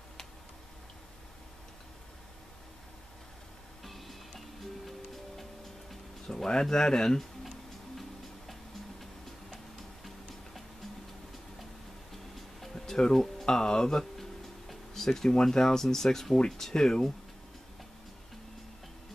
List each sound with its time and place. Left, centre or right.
3.8 s music: centre
6.2 s speech: left
12.1 s music: centre
12.7 s music: centre
13.5 s speech: left
14.7 s a sound: centre
15.2 s speech: left
16.7 s speech: left